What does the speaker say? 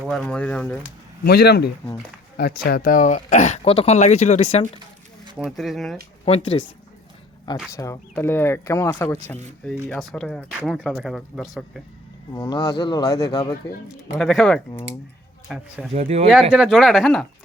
একবার মজিরামডি। মজিরামডি। আচ্ছা, তা কতক্ষণ লাগিয়েছিল রিসেন্ট? 35 মিনিট। 35। আচ্ছা, তাহলে কেমন আশা করছেন এই আসরে, কেমন খেলা দেখাবে দর্শককে? মনে আছে লড়াই দেখাবে কি। লড়াই দেখাবে। আচ্ছা, ইয়ার যেটা জোড়াটা, হ্যাঁ না?